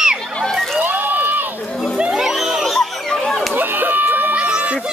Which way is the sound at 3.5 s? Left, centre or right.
Right.